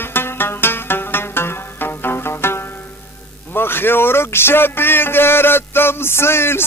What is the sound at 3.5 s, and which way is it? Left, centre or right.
A man's voice, left.